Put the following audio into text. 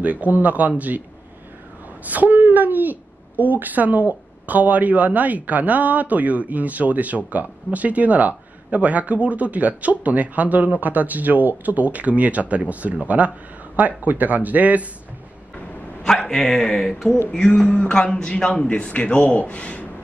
で、こんな感じ。そんなに大きさの変わりはないかなという印象でしょうか。まあ、強いて言うなら、やっぱ 100V 機がちょっとね、ハンドルの形上、ちょっと大きく見えちゃったりもするのかな。はい、こういった感じです。はい、という感じなんですけど、